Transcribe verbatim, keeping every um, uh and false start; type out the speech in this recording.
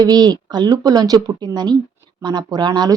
కల్లుప్పులోంచి పుట్టిందని మన పురాణాలు.